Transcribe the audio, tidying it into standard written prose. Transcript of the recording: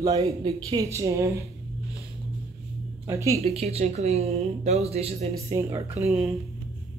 Like the kitchen. I keep the kitchen clean. Those dishes in the sink are clean.